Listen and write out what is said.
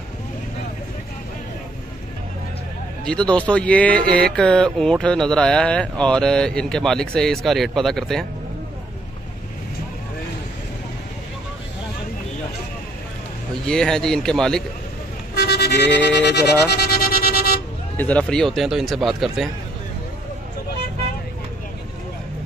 जी तो दोस्तों ये एक ऊँट नज़र आया है और इनके मालिक से इसका रेट पता करते हैं। ये हैं जी इनके मालिक। ये ज़रा फ्री होते हैं तो इनसे बात करते हैं।